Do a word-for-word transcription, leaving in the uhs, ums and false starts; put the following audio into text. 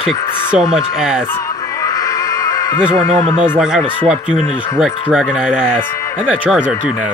Kicked so much ass. If this were a normal Nuzlocke, I would have swapped you in and just wrecked Dragonite ass. And that Charizard too now.